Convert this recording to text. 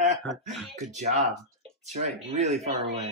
Good job. That's right, really far away.